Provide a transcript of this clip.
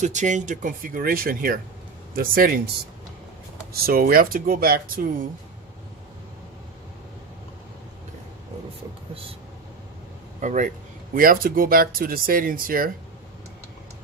To change the configuration here, the settings. So we have to go back to autofocus. All right, we have to go back to the settings here.